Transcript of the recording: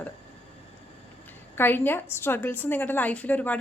കഴിഞ്ഞ സ്ട്രഗിൾസ് നിങ്ങളുടെ ലൈഫിൽ ഒരുപാട്.